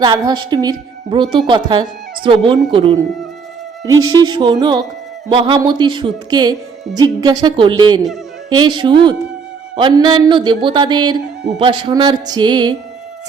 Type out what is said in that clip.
রাধাষ্টমীর ব্রত কথা শ্রবণ করুন। ঋষি শৌনক মহামতি সুতকে জিজ্ঞাসা করলেন, হে সুত, অন্যান্য দেবতাদের উপাসনার চেয়ে